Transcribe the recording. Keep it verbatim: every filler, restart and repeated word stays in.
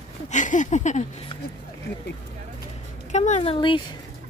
Come on, little leaf.